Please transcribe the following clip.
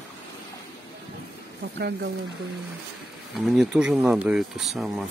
Пока голубые. Мне тоже надо это самое.